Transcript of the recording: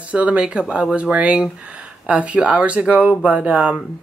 Still the makeup I was wearing a few hours ago, but